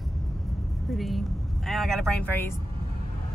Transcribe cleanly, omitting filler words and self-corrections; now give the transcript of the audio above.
Pretty. I got a brain freeze.